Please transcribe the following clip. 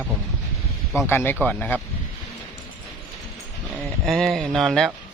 ผม ป้องกันไว้ก่อนนะครับ เอ้ยนอนแล้ว